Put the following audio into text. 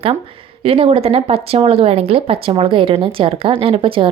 ഇതിന്റെ കൂടെ തന്നെ പച്ചമുളക് വേണമെങ്കിൽ പച്ചമുളക് എരിവിന് ചേർക്കാം. ഞാനിപ്പോൾ